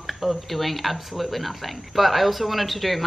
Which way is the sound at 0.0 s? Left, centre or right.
Centre.